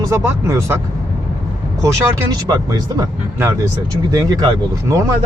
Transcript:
Bakmıyorsak koşarken hiç bakmayız, değil mi? Neredeyse. Çünkü denge kaybolur. Normalde.